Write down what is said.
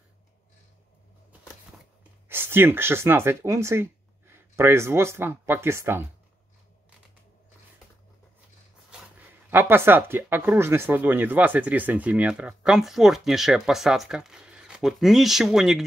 Стинг 16 унций, производство Пакистан. О посадке: окружность ладони 23 сантиметра. Комфортнейшая посадка. Вот ничего нигде.